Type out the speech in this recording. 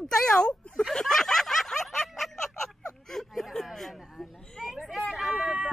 Tayo. Ay, naala, naala.